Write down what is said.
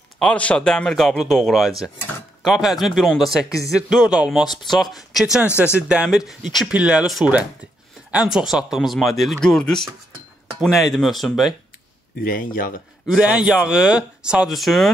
Arşa dəmir qablı doğrayıcı. Qab həcmi 1.8 litr, 4 almas bıçaq, keçən hissəsi dəmir, 2 pilləli surətdir. Ən çox satdığımız modeli gördünüz. Bu nə idi Mövsüm bəy? Ürəyin yağı. Ürəyin yağı sac üçün.